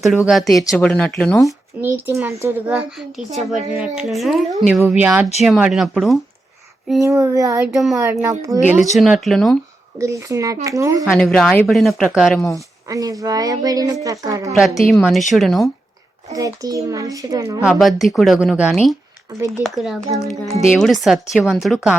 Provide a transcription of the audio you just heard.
తుడువుగా తీర్చబడినట్లును, నీతిమంతుడుగా తీర్చబడినట్లును, నీవు వ్యాజ్యమాడినప్పుడు నీవు వ్యాజ్యమాడినప్పుడు గెలుచునట్లును గెలిచినట్లు అని వ్రాయబడిన ప్రకారము, అని వ్రాయబడిన ప్రకారం, ప్రతి మనుషుడును ప్రతి మనుషుడును అబద్ధికుడగును గాని అబద్ధికుడగును గాని దేవుడు సత్యవంతుడు.